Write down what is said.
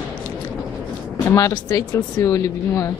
Амар встретил свою любимую.